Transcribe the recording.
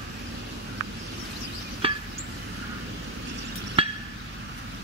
(no speech)